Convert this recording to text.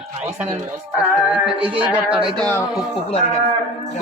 এখানে এই যে এই ভর্তাটা, এটা খুব পপুলার এখানে।